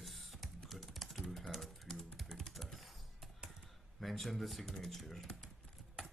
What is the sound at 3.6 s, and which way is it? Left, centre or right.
Speech, centre.